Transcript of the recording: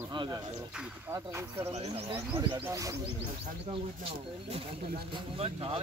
Water ఇక్కడ.